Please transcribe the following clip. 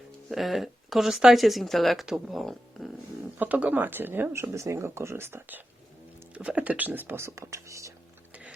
Korzystajcie z intelektu, bo po to go macie, nie? Żeby z niego korzystać. W etyczny sposób oczywiście.